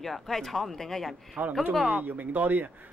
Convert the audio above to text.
弱，佢係坐唔定嘅人。可能佢中意姚明多啲啊。